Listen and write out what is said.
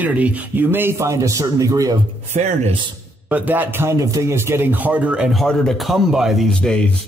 You may find a certain degree of fairness, but that kind of thing is getting harder and harder to come by these days.